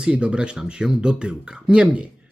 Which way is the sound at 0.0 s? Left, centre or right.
Right.